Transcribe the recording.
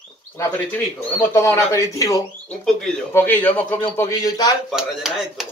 Un aperitivico. Hemos tomado un aperitivo. Un poquillo. Un poquillo, hemos comido un poquillo y tal. Para rellenar esto.